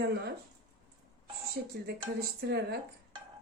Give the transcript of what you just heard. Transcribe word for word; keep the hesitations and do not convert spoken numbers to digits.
Yanar. Şu şekilde karıştırarak.